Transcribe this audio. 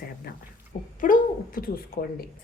చేద్దాం. ఇప్పుడు ఉప్పు చూసుకోండి.